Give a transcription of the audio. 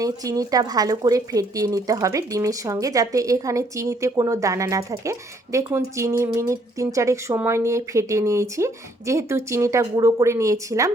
চিনিটা ভালো করে ফেটিয়ে নিতে হবে ডিমের সঙ্গে, যাতে এখানে চিনিতে কোনো দানা না থাকে। দেখুন, চিনি মিনিট 3-4 সময় নিয়ে ফেটিয়ে নিয়েছি, যেহেতু চিনিটা গুঁড়ো করে নিয়েছিলাম।